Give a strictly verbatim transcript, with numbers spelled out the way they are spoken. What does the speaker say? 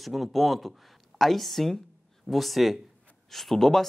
Segundo ponto, aí sim você estudou bastante.